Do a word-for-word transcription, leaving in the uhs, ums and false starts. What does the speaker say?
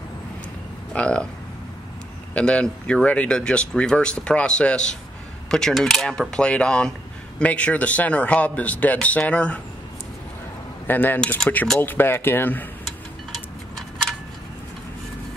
Uh, and then you're ready to just reverse the process, put your new damper plate on, make sure the center hub is dead center, and then just put your bolts back in.